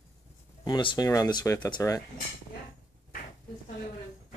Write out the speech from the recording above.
I'm going to swing around this way if that's all right. Yeah. Just tell me when I'm.